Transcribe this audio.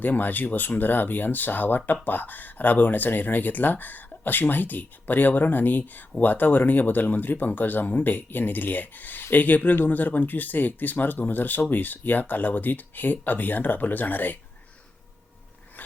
माझी वसुंधरा अभियान सहावा टप्पा राबवण्याचा निर्णय घेतला, अशी माहिती पर्यावरण आणि वातावरणीय बदल मंत्री पंकजा मुंडे यांनी दिली आहे. 1 एप्रिल 2025 ते 31 मार्च 2026 या कालावधीत हे अभियान राबवलं जाणार आहे.